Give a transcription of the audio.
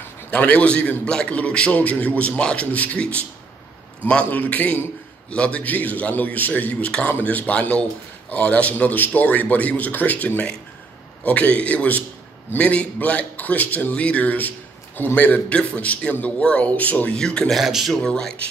I mean, there was even black little children who was marching the streets. Martin Luther King loved Jesus. I know you say he was communist, but I know that's another story, but he was a Christian man. Okay, it was many black Christian leaders who made a difference in the world so you can have civil rights.